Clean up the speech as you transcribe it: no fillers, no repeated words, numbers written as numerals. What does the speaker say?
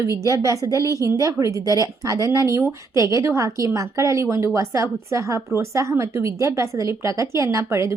ವಿದ್ಯಾಭ್ಯಾಸದಲ್ಲಿ ಹಿಂದೆ ಉಳಿದಿದ್ದರೆ ಅದನ್ನು ನೀವು ತೆಗೆದುಹಾಕಿ ಮಕ್ಕಳಲ್ಲಿ ಒಂದು ಹೊಸ ಉತ್ಸಾಹ, ಪ್ರೋತ್ಸಾಹ ಮತ್ತು ವಿದ್ಯಾಭ್ಯಾಸದಲ್ಲಿ ಪ್ರಗತಿಯನ್ನು ಪಡೆದು.